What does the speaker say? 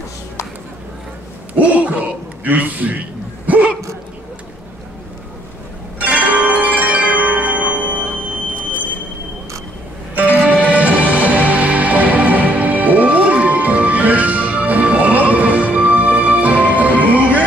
桜花流水。思いを秘めしあなた。無限。